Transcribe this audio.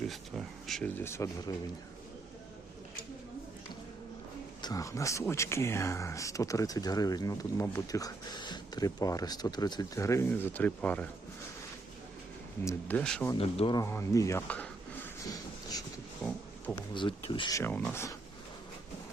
360 гривень. Так, носочки 130 гривень. Ну тут, мабуть, їх три пари. 130 гривень за три пари. Не дешево, не дорого, ніяк. Що тут по взуттю ще у нас?